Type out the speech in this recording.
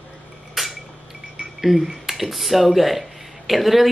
It's so good. It literally